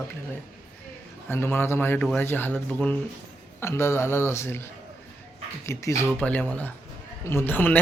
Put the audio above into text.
आपल्याला आहे. आणि तुम्हाला आता माझ्या डोळ्याची हालत बघून अंदाज आलाच असेल की किती झोप आली आहे मला. मुद्दाम नाही.